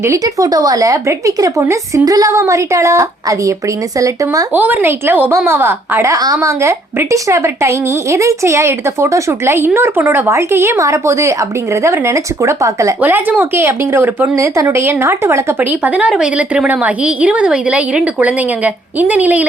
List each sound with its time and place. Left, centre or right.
0.0 s speech: right
2.0 s a woman's voice: right
4.5 s speech: right
6.1 s a woman's voice: right
9.6 s speech: right
13.0 s speech: right
14.3 s a woman's voice: right
14.8 s speech: right
16.0 s speech: centre
16.6 s a woman's voice: right